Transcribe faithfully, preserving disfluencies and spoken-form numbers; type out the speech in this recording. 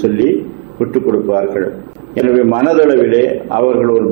சொல்லி விட்டுக் கொடுப்பார்கள். எனவே மனதளவிலே அவர்கள் ஒரு